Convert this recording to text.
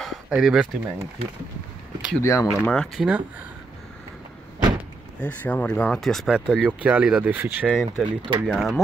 Ai divertimenti. Chiudiamo la macchina e siamo arrivati. Aspetta, gli occhiali da deficiente li togliamo.